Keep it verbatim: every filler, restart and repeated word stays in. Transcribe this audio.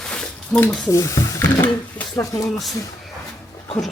Mamasını vereyim. Islak mamasını. Kuru.